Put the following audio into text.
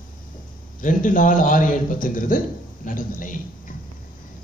2 4 6 7 10ங்கிறது நடுநிலை.